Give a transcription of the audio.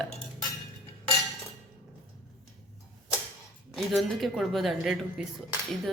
ಇದೊಂದಕ್ಕೆ ಕೊಡ್ಬೋದು 100 ರುಪೀಸು ಇದು.